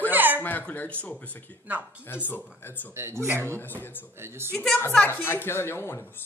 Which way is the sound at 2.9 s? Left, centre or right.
Right.